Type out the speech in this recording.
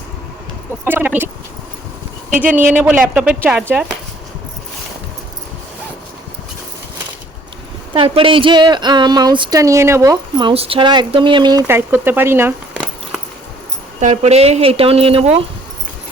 এই যে নিয়ে নেব ল্যাপটপের চার্জার। তারপরে এই যে মাউসটা নিয়ে নেব, মাউস ছাড়া একদমই আমি টাইপ করতে পারি না। তারপরে এইটাও নিয়ে নেব।